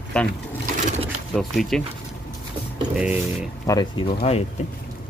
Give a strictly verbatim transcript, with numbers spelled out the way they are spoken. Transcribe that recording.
Están los switches eh, parecidos a este.